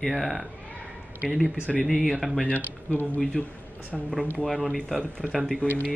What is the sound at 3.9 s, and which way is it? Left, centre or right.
Speech, centre.